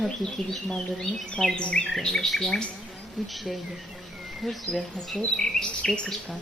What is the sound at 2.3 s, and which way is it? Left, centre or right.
Speech, centre.